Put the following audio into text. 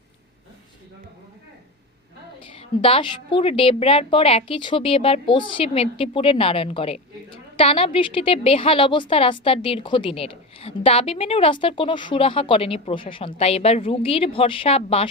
দাসপুর ডেবরার পর একই ছবি এবার পশ্চিম মেদিনীপুরের নারায়ণগড়ে। টানা বৃষ্টিতে বেহাল অবস্থা রাস্তার দীর্ঘদিনের। দাবি মেনেও রাস্তার কোনো সুরাহা করেনি প্রশাসন। তাই এবার রুগীর ভরসা বাঁশ।